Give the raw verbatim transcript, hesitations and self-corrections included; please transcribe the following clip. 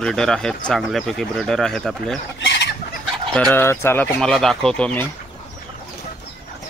Breeder आहेत, चांगल्यापैकी breeder आहेत आपले. तर चला, तुम्हाला दाखवतो मी.